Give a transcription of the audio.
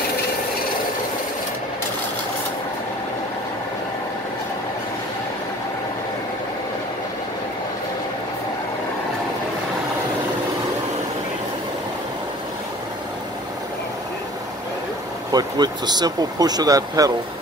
But with the simple push of that pedal,